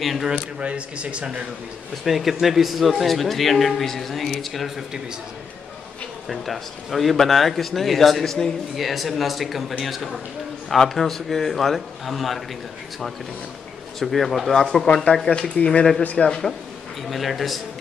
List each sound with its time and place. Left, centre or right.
0.0 s a man's voice: centre
0.6 s speech: right
2.0 s a man's voice: centre
4.6 s speech: centre
6.2 s a man's voice: centre
13.9 s a man's voice: centre
15.1 s speech: left
16.3 s speech: centre
17.1 s a man's voice: centre